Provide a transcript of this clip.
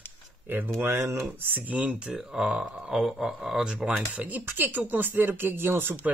É do ano seguinte ao dos Blind Faith. E porquê é que eu considero que aqui é um super